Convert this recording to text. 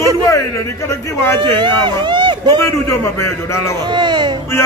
Dholuo aina ni kata kiwache yawa. Wabedu joma beyo jodalawa.